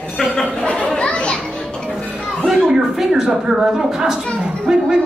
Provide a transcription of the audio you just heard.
Wiggle your fingers up here to our little costume man. Wiggle, wiggle.